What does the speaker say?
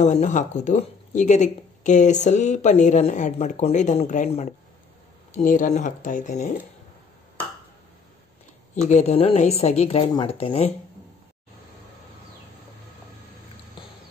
ಹಾಕೋದು. ಈಗ ಇದಕ್ಕೆ ಸ್ವಲ್ಪ ನೀರನ್ನು ಆ್ಯಡ್ ಮಾಡಿಕೊಂಡು ಇದನ್ನು ಗ್ರೈಂಡ್ ಮಾಡಿ ನೀರನ್ನು ಹಾಕ್ತಾ ಇದ್ದೇನೆ. ಈಗ ಇದನ್ನು ನೈಸಾಗಿ ಗ್ರೈಂಡ್ ಮಾಡ್ತೇನೆ.